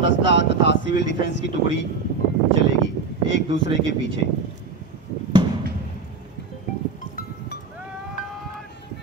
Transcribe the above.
दस्ता तथा civil defence की टुकड़ी चलेगी एक दूसरे के पीछे।